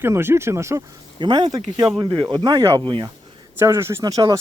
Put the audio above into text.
Ножів чи на що. І в мене таких яблунь дві. Одна яблуня. Ця вже щось почала.